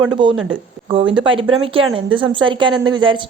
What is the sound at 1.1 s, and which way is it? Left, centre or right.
Speech, right.